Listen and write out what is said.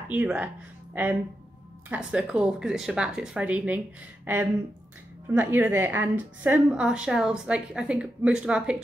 Era. That's the call because it's Shabbat, it's Friday evening. From that era there. And some are shelves, like I think most of our pictures.